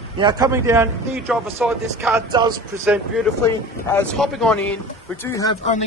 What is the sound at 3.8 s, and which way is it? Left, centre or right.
Speech, centre.